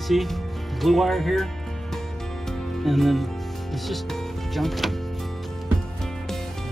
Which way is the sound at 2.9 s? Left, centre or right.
Centre.